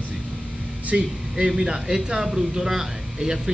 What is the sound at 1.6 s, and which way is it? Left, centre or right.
A man's voice, centre.